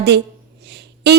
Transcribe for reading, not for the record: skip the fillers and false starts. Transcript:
এই।